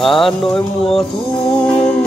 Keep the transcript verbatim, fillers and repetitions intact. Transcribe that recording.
Hà Nội mùa thu.